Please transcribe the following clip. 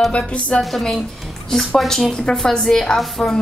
Vai precisar também de esse potinho aqui pra fazer a